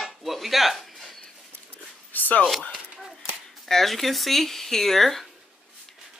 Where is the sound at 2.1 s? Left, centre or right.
Left.